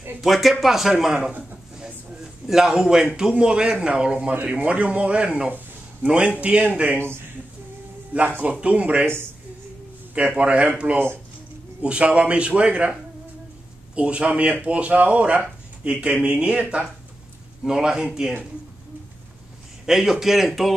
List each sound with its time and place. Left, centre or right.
0.2 s speech: centre
2.4 s a man's voice: centre
8.4 s speech: right
9.0 s speech: right
10.1 s speech: right
11.8 s speech: centre
13.9 s a man's voice: centre
19.9 s speech: centre